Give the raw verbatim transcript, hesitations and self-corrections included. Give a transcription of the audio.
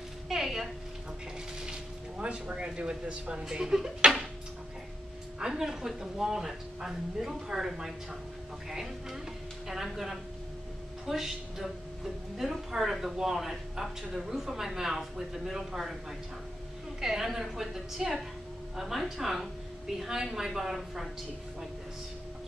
There you go. Okay. Now watch what we're gonna do with this fun baby. Okay. I'm gonna put the walnut on the middle part of my tongue, okay? Mm-hmm. And I'm gonna push the, the middle part of the walnut up to the roof of my mouth with the middle part of my tongue. Okay. And I'm gonna put the tip of my tongue behind my bottom front teeth, like this.